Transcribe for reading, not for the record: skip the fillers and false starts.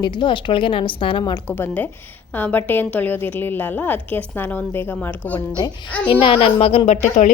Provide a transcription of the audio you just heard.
ಅಷ್ಟರೊಳಗೆ ನಾನು ಸ್ನಾನ ಮಾಡ್ಕೊಬಂದೆ. ಬಟ್ಟೆ ಏನು ತೊಳೆಯೋದಿರಲಿಲ್ಲ ಅಲ್ಲ, ಅದಕ್ಕೆ ಸ್ನಾನ ಒಂದು ಬೇಗ ಮಾಡ್ಕೊಬಂದೆ. ಇನ್ನು ನನ್ನ ಮಗನ ಬಟ್ಟೆ ತೊಳಿ.